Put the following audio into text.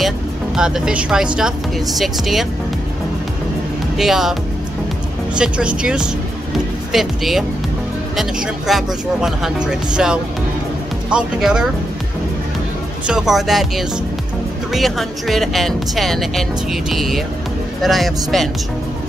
The fish fry stuff is 60. The citrus juice, 50. And then the shrimp crackers were 100. So altogether, so far that is 310 NTD that I have spent.